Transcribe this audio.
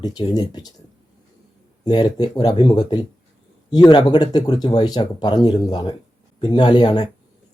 പിടിച്ചെഴുന്നേൽപ്പിച്ചത്. നേരത്തെ ഒരു അഭിമുഖത്തിൽ ഈ ഒരു അപകടത്തെക്കുറിച്ച് വൈശാഖ് പറഞ്ഞിരുന്നതാണ്. പിന്നാലെയാണ്.